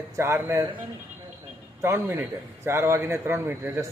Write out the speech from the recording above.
4:03, 4 વાગીને 3 મિનિટે એટલે.